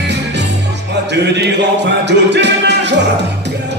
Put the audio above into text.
Laisse-moi te dire enfin toutes mes joies.